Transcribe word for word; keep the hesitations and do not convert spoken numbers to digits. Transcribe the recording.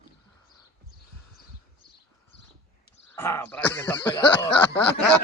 Ah, parece que están pegados.